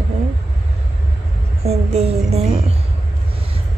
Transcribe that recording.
Hindi na.